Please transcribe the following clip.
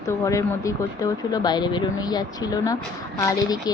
তো ঘরের মধ্যেই করতে হচ্ছিলো, বাইরে বেরোনোই যাচ্ছিলো না। আর এদিকে।